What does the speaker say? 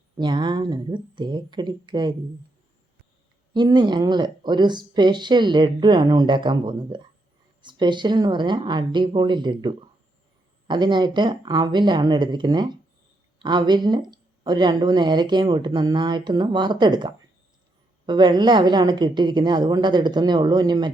ഞാനൊരു തേക്കടിക്കാരി. ഇന്ന് ഞങ്ങൾ ഒരു സ്പെഷ്യൽ ലഡുവാണ് ഉണ്ടാക്കാൻ പോകുന്നത്. സ്പെഷ്യൽ എന്ന് പറഞ്ഞാൽ അടിപൊളി ലഡു. അതിനായിട്ട് അവിലാണ് എടുത്തിരിക്കുന്നത്. അവിലിന് ഒരു 2-3 ഏലക്കയും കൂട്ടി നന്നായിട്ടൊന്ന് വറുത്തെടുക്കാം. അപ്പോൾ വെള്ള അവിലാണ് കിട്ടിയിരിക്കുന്നത്, അതുകൊണ്ട് അത് എടുത്തന്നേ ഉള്ളൂ. ഇനി.